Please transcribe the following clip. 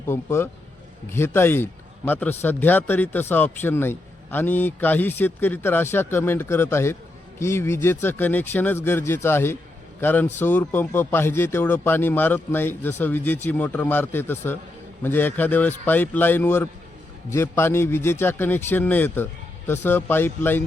Pump घेता येईल. मात्र सध्या तरी तसा ऑप्शन नाही. आणि काही शेतकरी तर अशा कमेंट करत आहेत की विजेचं कनेक्शनच गरजेचं आहे, कारण सौर पंप पाहिजे तेवढं पाणी मारत नाही जसं विजेची मोटर मारते तसं. म्हणजे एखाद्या वेळेस पाईपलाईनवर जे पाणी विजेच्या कनेक्शननं येतं तसं पाईपलाईन.